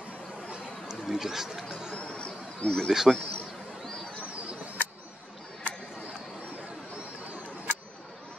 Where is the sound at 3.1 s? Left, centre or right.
Centre.